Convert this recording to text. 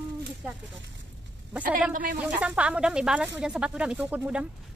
Diskarte ko. Ate, Basta dam, yung kamay mo isa. Isang paa mo dam, i-balance mo dyan sa bato dam, itukod mo dam.